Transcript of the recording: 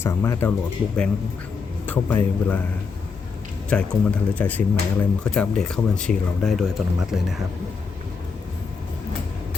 สามารถดาวน์โหลด Book Bank เข้าไปเวลา จ่ายกรมธรรม์หรือจ่ายสินไหมอะไรมันก็จะอัปเดตเข้าบัญชีเราได้โดยอัตโนมัติเลยนะครับ